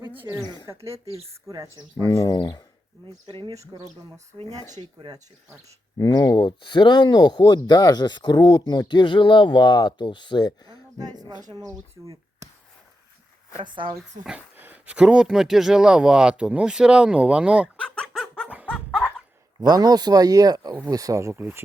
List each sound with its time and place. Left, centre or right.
0.3 s speech: right
0.6 s speech: right
2.0 s speech: left
3.2 s speech: right
3.7 s speech: right
4.9 s speech: right
6.2 s speech: left
10.9 s speech: right
14.5 s speech: right
18.1 s music: centre
18.4 s music: centre
18.7 s a sound: centre
19.5 s speech: right
21.3 s speech: right